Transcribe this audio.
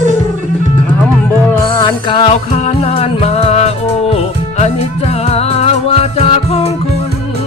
คำโบราณกล่าวขานานมาโอ อนิจจาวาจาของคน